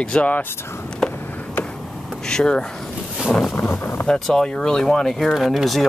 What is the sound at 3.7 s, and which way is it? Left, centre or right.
Speech, left.